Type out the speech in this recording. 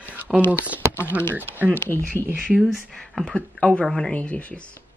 Almost 180 issues and put over 180 issues.